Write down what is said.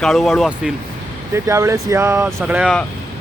काळूवाळू असतील, ते त्यावेळेस ह्या सगळ्या.